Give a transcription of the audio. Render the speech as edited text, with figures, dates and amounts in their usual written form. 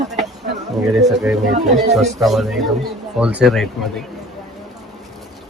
वगैरे सगळे मिळते स्वस्तामध्ये, एकदम होलसेल रेटमध्ये.